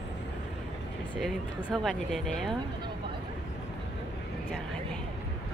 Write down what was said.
그래서 여기 도서관이 되네요. 굉장하네.